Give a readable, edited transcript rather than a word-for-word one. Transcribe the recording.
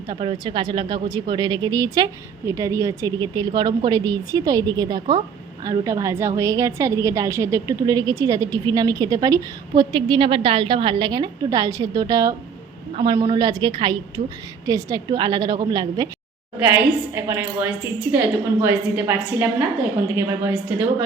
তারপর হচ্ছে কাঁচা লঙ্কা কুচি করে রেখে দিয়েছে। এটা দিয়ে হচ্ছে এদিকে তেল গরম করে দিয়েছি। তো এদিকে দেখো আলুটা ভাজা হয়ে গেছে। আর এদিকে ডাল সেদ্ধ একটু তুলে রেখেছি যাতে টিফিন আমি খেতে পারি। প্রত্যেক দিন আবার ডালটা ভাল লাগে না, একটু ডাল সেদ্ধটা আমার মনে হলো আজকে খাই, একটু টেস্টটা একটু আলাদা রকম লাগবে। গাইস এখন আমি ভয়েস দিচ্ছি, তো এতক্ষণ ভয়েস দিতে পারছিলাম না, তো এখন থেকে এবার ভয়েসটা দেবো।